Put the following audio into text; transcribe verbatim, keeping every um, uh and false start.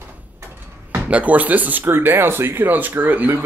Now, of course, this is screwed down, so you can unscrew it and move it.